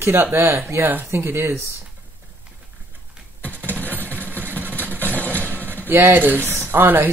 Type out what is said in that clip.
Kid up there. Yeah, I think it is. Yeah, it is. Oh no, he's